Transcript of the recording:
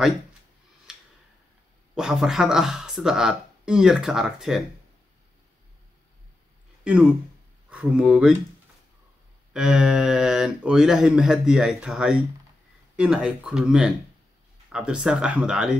Waxaa farxad ah sida aad in yar ka aragteen inuu rumoobay oo Ilaahay mahadii ay tahay in ay kulmeen Cabdirasaaq Axmed Cali.